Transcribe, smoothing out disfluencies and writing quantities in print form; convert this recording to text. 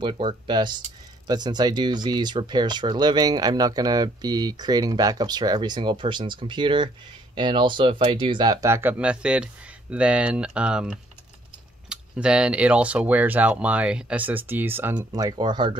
Would work best. But since I do these repairs for a living, I'm not going to be creating backups for every single person's computer. And also, if I do that backup method, then it also wears out my SSDs or hard